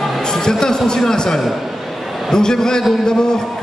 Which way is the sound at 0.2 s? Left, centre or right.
Left.